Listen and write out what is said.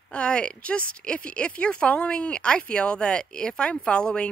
Just if you're following, I feel that if I'm following